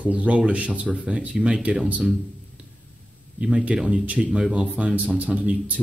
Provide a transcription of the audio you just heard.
Called roller shutter effect. You may get it on your cheap mobile phone sometimes when you